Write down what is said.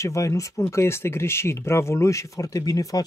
Ceva, nu spun că este greșit, bravo lui și foarte bine face.